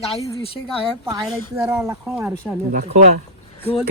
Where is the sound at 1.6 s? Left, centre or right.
Centre.